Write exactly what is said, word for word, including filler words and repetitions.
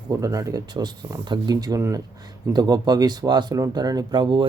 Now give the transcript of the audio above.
ఒప్పుకుంటున్నట్టుగా చూస్తున్నాం. తగ్గించుకున్న ఇంత గొప్ప విశ్వాసులు ఉంటారని ప్రభు.